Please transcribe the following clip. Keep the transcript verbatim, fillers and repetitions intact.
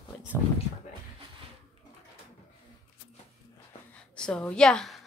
Wait so much, my bad. So yeah.